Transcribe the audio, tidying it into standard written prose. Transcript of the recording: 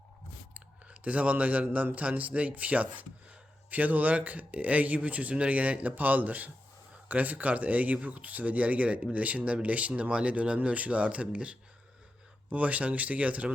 Dezavantajlarından bir tanesi de fiyat. Fiyat olarak eGPU çözümleri genellikle pahalıdır. Grafik kartı, eGPU kutusu ve diğer gerekli bileşenler birleştiğinde maliyet önemli ölçüde artabilir. Bu başlangıçtaki yatırımın